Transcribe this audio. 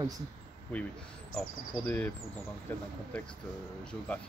Ici. Oui. Alors dans le cadre d'un contexte géographique.